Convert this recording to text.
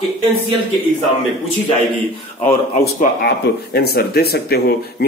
NCL के exam में पूछी जाएगी और उसको आप आंसर दे सकते हो।